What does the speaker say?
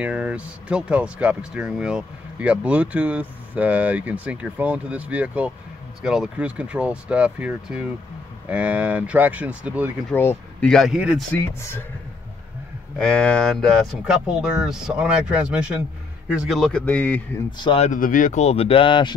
Mirrors, tilt telescopic steering wheel. You got Bluetooth. You can sync your phone to this vehicle. It's got all the cruise control stuff here too, and traction stability control. You got heated seats and some cup holders, automatic transmission. Here's a good look at the inside of the vehicle, of the dash.